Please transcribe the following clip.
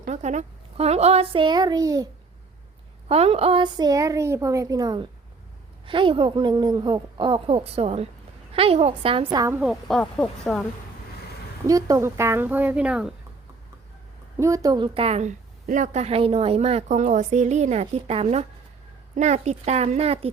เนาะค่ะเนาะของอเสรี ของอเสรีพ่อแม่พี่น้อง ให้6116ออก62ให้6336ออก62อยู่ตรงกลางพ่อแม่พี่น้อง อยู่ตรงกลาง แล้วก็ให้หน่อยมากของอเสรีน่าติดตามเนาะ น่าติดตามน่าติด